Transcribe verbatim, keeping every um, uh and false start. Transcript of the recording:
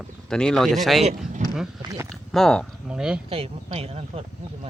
ตอนนี้เราจะใช้ หม้อ มองนี้ ใช่ไม่อันนั้นโทษนี่คือมา